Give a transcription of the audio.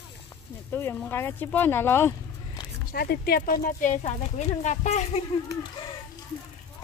Nè tôi giờ muốn cái chip bon nào lo. Sao thì tiếp bên nó chơi sao thì quý thằng gặp ta.